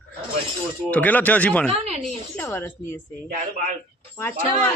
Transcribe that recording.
તો કેટલો થયો છે પણ? કેટલા વર્ષની હશે? 5-6.